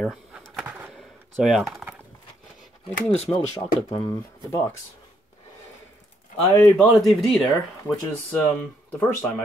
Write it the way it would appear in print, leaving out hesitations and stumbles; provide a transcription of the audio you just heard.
So yeah. I can even smell the chocolate from the box. I bought a DVD there, which is the first time.